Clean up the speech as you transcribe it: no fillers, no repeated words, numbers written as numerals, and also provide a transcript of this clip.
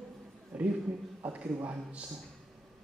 Рифмы открываются.